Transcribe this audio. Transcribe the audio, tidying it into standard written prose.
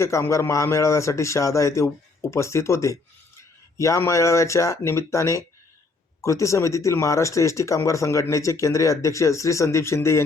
कामगार महामेळाव्यासाठी शहादा येथे उपस्थित होते. या मेळाव्याच्या निमित्ताने कृती समितीतील महाराष्ट्र ST कामगार संघटनेचे केंद्रीय अध्यक्ष श्री संदीप शिंदे.